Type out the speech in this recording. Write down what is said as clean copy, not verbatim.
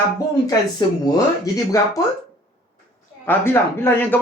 Gabungkan semua, jadi berapa? Bilang yang.